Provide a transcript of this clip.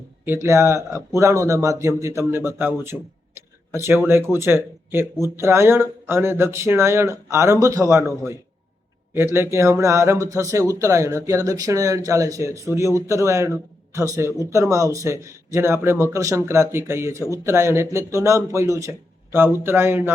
એટલે આ પુરાણોના માધ્યમથી તમને બતાવું છું. પછી એવું લખ્યું છે કે ઉત્તરાયણ અને દક્ષિણાયણ આરંભ થવાનો હોય, એટલે કે હમણાં આરંભ થશે ઉત્તરાયણ. અત્યારે દક્ષિણાયણ ચાલે છે, સૂર્ય ઉત્તરાયણ થશે, ઉત્તરમાં આવશે, જેને આપણે મકર સંક્રાંતિ કહીએ છીએ. ઉત્તરાયણ એટલે જ તો નામ પડ્યું છે. તો આ ઉત્તરાયણ.